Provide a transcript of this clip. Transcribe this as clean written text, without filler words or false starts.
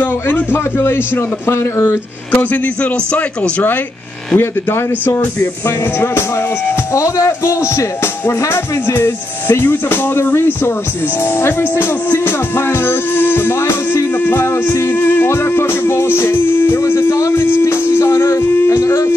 So any population on the planet Earth goes in these little cycles, right? We have the dinosaurs, we have plants, reptiles, all that bullshit. What happens is they use up all their resources. Every single scene on planet Earth, the Miocene, the Pliocene, all that fucking bullshit. There was a dominant species on Earth, and the Earth